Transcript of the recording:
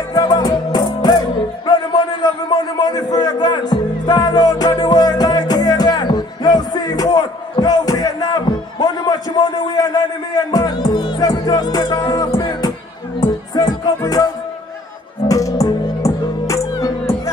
Hey, bloody money, love the money, money fragrance. Style out of the world like alien. Yo, C4, yo, Vietnam. Money, much money, we are not the main man. Seven just get a half mil. Send couple young.